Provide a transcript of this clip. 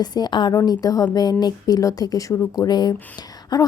আরও নিতে হবে, নেক পিলো থেকে শুরু করে আরও।